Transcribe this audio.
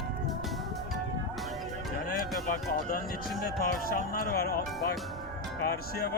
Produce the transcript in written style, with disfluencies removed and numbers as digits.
Caner Efe, bak adanın içinde tavşanlar var. Bak karşıya bak.